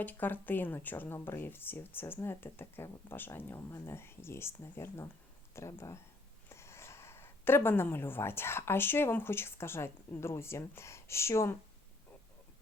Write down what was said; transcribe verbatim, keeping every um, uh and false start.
Картину чорнобривців. Це, знаєте, таке от бажання у мене є. Навірно, треба, треба намалювати. А що я вам хочу сказати, друзі? Що